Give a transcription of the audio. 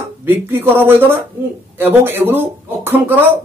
বিক্রি করা বৈধ না এবং এগুলো রক্ষণ করা।